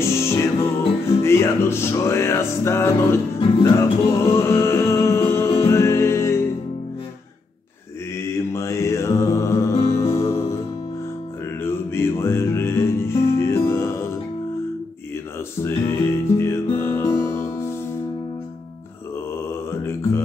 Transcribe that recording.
Я душой останусь тобой. Ты моя любимая женщина, и на свете нас только.